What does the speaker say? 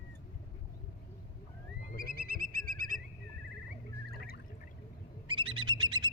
ভালো দেখা যাচ্ছে না।